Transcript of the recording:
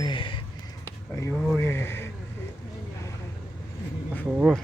ย โอ้ย โอ้โห